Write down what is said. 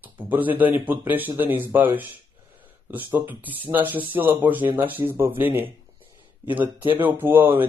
Побързай да ни подпреш и да ни избавиш, защото Ти си наша сила, Боже, и наше избавление. И на Тебе уповаваме.